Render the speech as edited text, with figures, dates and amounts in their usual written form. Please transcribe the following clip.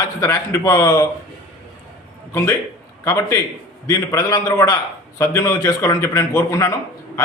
బాధ్యత ration depot ఉంది. కాబట్టి దీన్ని ప్రజలందరూ కూడా సద్వినియోగం చేసుకోవాలని చెప్పి నేను కోరుకుంటున్నాను.